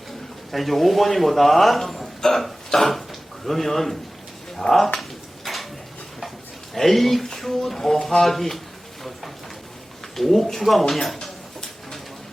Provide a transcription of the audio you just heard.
자, 이제 5번이 뭐다? 그러면 자, AQ 더하기 OQ가 뭐냐?